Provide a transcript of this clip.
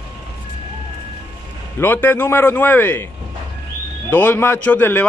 Lote número 9. Dos machos del Levante.